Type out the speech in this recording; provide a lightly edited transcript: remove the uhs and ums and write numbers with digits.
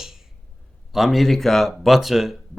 Amerika, Batı.